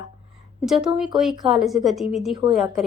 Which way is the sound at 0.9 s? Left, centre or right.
Centre.